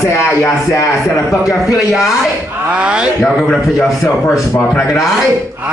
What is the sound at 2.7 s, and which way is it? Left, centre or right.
Speech, centre.